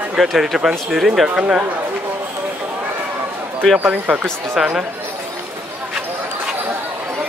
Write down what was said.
Nggak dari depan sendiri nggak kena. Itu yang paling bagus di sana.